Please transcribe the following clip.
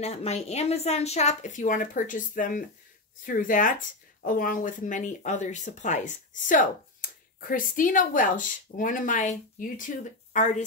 My Amazon shop if you want to purchase them through that, along with many other supplies. So, Christina Welsh, one of my YouTube artists.